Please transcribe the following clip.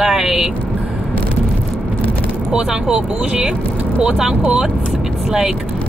Like quote unquote bougie, quote unquote. It's like